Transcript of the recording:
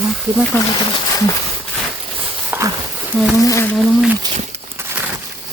เก็บมาก่อนเลยก็ได้ ลอยลงมา ลอยลงมา